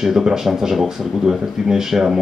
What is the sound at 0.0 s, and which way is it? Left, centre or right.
Speech, centre.